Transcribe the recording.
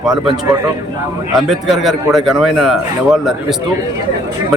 పాలు పంచుకోవటం, అంబేద్కర్ గారికి కూడా ఘనమైన నివాళులు అర్పిస్తూ.